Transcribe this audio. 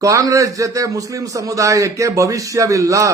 ಕಾಂಗ್ರೆಸ್ ಜೊತೆ ಮುಸ್ಲಿಂ ಸಮುದಾಯಕ್ಕೆ ಭವಿಷ್ಯವಿಲ್ಲ.